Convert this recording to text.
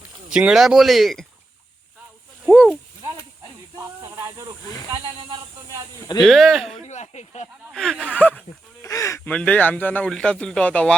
चिंगड्या बोले. हे. म्हणजे आमचा ना उलटा सुलटा होता.